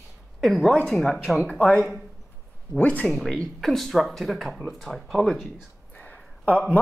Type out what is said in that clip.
In writing that chunk, I wittingly constructed a couple of typologies.